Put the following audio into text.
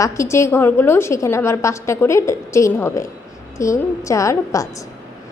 বাকি যে ঘরগুলো সেখানে আমার 5টা করে চেইন হবে, 3 4 5।